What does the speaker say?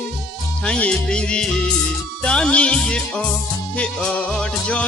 ထန်းရည်သိန်းစီတားမြင့်ဟစ်အော်ဟစ်အော်တကြော။